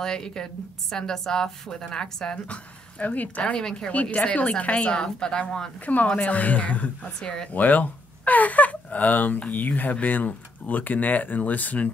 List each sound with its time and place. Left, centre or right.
0.0 s a woman's voice: centre
2.3 s speech: left
3.5 s a woman's voice: centre
3.9 s a woman's voice: left; by 5.7 s centre
5.9 s speech: left
7.2 s a woman's voice: centre
7.5 s speech: left